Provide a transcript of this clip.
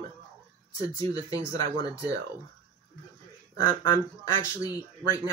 to do the things that I want to do. I'm actually right now.